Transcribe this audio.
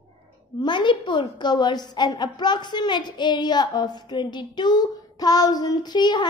Manipur covers an approximate area of 22,300.